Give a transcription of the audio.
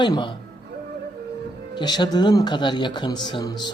Kayma, yaşadığın kadar yakınsın.